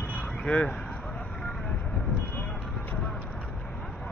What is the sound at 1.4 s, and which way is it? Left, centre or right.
Vehicle, centre.